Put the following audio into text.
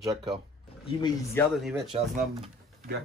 Джакал. Има изядени вече, аз знам, бях.